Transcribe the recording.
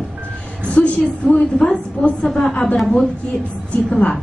Существует два способа обработки стекла.